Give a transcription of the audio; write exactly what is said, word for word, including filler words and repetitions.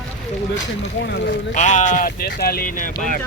હા, તેતાલીસ ને બાર.